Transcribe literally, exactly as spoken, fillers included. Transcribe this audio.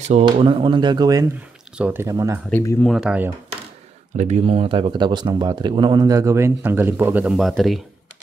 So, unang-unang gagawin, so tingnan muna, review muna tayo. Review muna tayo pagkatapos ng battery. Unang-unang gagawin, tanggalin po agad ang battery.